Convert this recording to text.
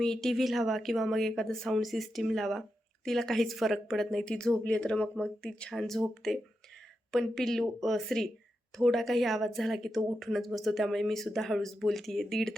मी TV लावा किंवा मग एखादं साऊंड सिस्टीम लावा, तिला काहीच फरक पडत नाही. ती झोपली आहे तर मग मग ती छान झोपते. पण पिल्लू श्री थोडा काही आवाज झाला की तो उठूनच बसतो, त्यामुळे मी सुद्धा हळूच बोलते आहे. 1.5.